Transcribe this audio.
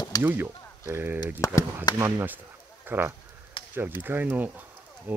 いよいよ、議会も始まりましたから、じゃあ議会の